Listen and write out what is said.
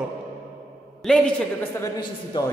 Lei dice che questa vernice si toglie.